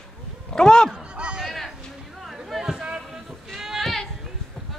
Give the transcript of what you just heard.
Kom op!